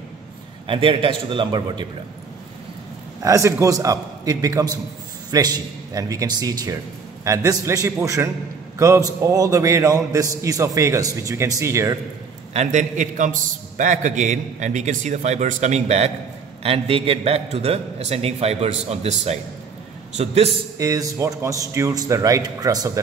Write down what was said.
And they are attached to the lumbar vertebra. As it goes up, it becomes fleshy, and we can see it here. And this fleshy portion curves all the way around this esophagus, which you can see here, and then it comes back again, and we can see the fibers coming back, and they get back to the ascending fibers on this side. So this is what constitutes the right crus of the